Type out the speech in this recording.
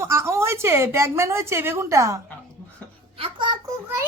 ও হয়েছে, প্যাকম্যান হয়েছে বেগুনটা। আকু আকু করে।